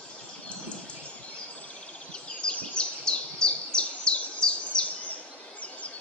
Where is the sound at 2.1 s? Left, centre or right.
Centre.